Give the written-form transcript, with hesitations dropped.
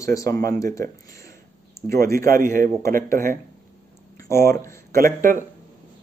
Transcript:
से संबंधित जो अधिकारी है वो कलेक्टर है और कलेक्टर।